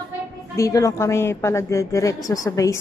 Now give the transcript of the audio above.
Dito lang kami pala diretso sa base.